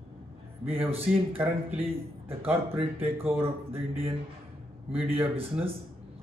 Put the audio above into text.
We have seen currently the corporate takeover of the Indian media business.